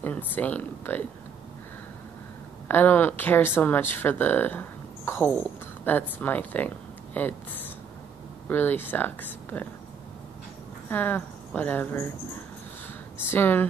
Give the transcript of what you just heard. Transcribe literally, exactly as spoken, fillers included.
Insane, but I don't care so much for the cold. That's my thing. It's really sucks, but uh, whatever. Soon.